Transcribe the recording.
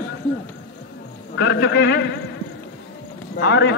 कर चुके हैं और।